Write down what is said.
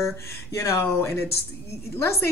you know, and it's, let's say